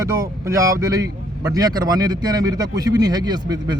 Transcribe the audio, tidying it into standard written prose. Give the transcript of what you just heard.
توں پنجاب دے لئی وڈیاں قربانیاں دتیاں نیں۔ میری تاں کجھ وی نہیں ہیگی اس۔